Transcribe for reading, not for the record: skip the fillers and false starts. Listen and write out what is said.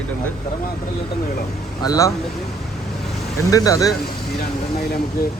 അല്ല, ഉണ്ട് അത്. ഈ രണ്ടെണ്ണം നമുക്ക്.